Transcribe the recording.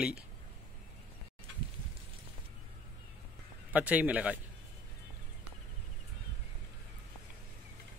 பச்சை மிளகாய்.